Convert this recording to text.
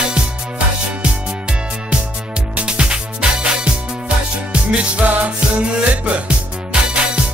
Mit schwarzen Lippen.